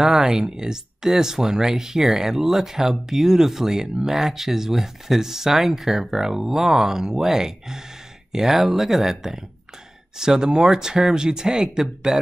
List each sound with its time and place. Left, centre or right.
0.0 s speech: centre